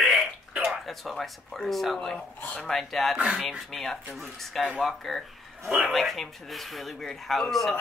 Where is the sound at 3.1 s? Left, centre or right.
Right.